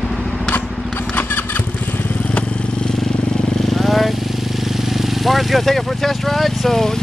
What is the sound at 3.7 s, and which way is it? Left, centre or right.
Vehicle, centre.